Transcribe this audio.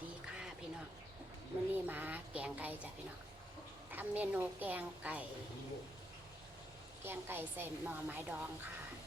ดีค่ะพี่น้อง มื้อนี้มาแกงไก่จ้ะพี่น้อง ทำเมนูแกงไก่ แกงไก่ใส่หน่อไม้ดองค่ะ